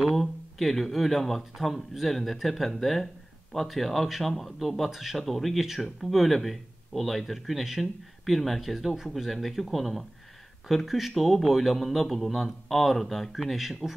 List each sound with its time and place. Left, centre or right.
0.1 s speech: centre
8.7 s speech: centre